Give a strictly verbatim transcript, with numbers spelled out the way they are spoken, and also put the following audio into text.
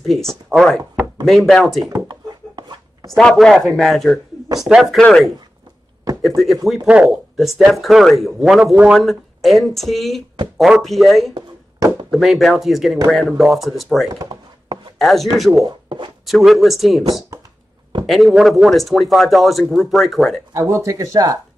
Piece. All right, main bounty. Stop laughing, manager. Steph Curry. If the, if we pull the Steph Curry one of one N T R P A, the main bounty is getting randomed off to this break. As usual, two hit list teams. Any one of one is twenty-five dollars in group break credit. I will take a shot.